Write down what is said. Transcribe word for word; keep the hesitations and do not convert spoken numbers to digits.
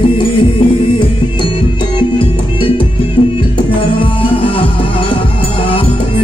Garwane.